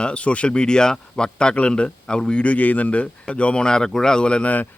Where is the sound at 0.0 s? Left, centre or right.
Centre.